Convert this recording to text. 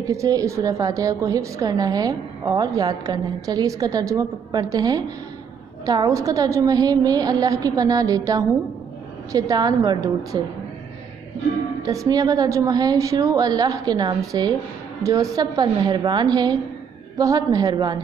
तरीके से इस सूरह फातिहा को हिफ्ज़ करना है और याद करना है। चलिए इसका तर्जुमा पढ़ते हैं। ताऊज़ का तर्जुमा है, मैं अल्लाह की पनाह लेता हूँ शैतान मरदूद से। तस्मिया का तर्जुमा है, शुरू अल्लाह के नाम से जो सब पर मेहरबान है, बहुत मेहरबान।